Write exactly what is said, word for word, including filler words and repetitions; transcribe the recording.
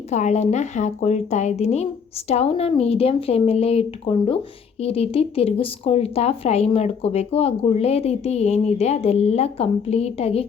ಕಾಳನ್ನು ಹಾಕ್ಕೊಳ್ತಾ ಇದ್ದೀನಿ. ಸ್ಟವ್ನ ಮೀಡಿಯಮ್ ಫ್ಲೇಮಲ್ಲೇ ಇಟ್ಕೊಂಡು ಈ ರೀತಿ ತಿರುಗಿಸ್ಕೊಳ್ತಾ ಫ್ರೈ ಮಾಡ್ಕೋಬೇಕು. ಆ ಗುಳ್ಳೆ ರೀತಿ ಏನಿದೆ ಅದೆಲ್ಲ ಕಂಪ್ಲೀಟಾಗಿ.